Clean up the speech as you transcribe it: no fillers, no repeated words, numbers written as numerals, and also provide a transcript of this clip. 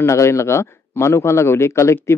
Nagaland laga manu khan laga hoile collective.